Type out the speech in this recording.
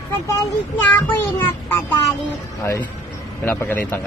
Padalit niya ako yung napadalit. Ay, pinapagalitan ka.